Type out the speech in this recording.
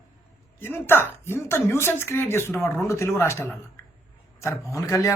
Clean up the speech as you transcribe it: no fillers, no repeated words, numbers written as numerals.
ఇంత nuisance create చేస్తుంటారు వాడు రెండు తెలుగు రాష్ట్రాలలో. సరే, పవన్ కళ్యాణ్.